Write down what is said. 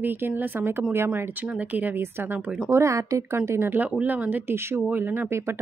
வீக்கெண்டில் சமைக்க முடியாமல் ஆயிடுச்சுன்னா அந்த கீரை வேஸ்ட்டாக தான் போயிடும். ஒரு ஏர்டைட் கண்டெய்னரில் உள்ளே வந்து டிஷ்யூவோ இல்லைன்னா பேப்பர்.